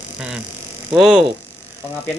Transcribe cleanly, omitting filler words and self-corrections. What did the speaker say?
Wow. Pengapian.